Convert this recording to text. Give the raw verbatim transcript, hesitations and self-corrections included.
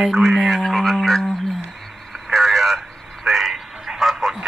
School District area, the possible.